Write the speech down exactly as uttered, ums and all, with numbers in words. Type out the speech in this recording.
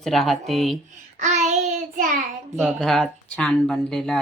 राहते. बघा, छान बनलेला.